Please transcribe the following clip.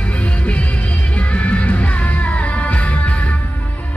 ไม่มีน้ำตา